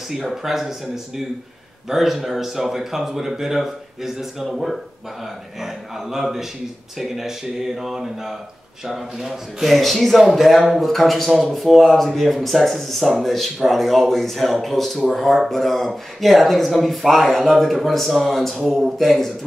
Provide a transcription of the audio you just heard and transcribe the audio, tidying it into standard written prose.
See her presence in this new version of herself, it comes with a bit of, is this gonna work behind it? And I love that she's taking that shit head on, and shout out Beyonce. Yeah, she's dabbled with country songs before. Obviously, being from Texas is something that she probably always held close to her heart. But yeah, I think it's gonna be fire. I love that the Renaissance whole thing is a